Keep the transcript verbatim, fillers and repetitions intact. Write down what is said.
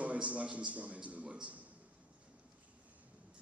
Selections from Into the Woods.